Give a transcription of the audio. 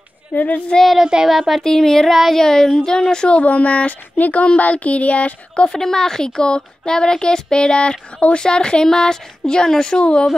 Cero te va a partir mi rayo, yo no subo más, ni con valquirias. Cofre mágico, habrá que esperar o usar gemas, yo no subo.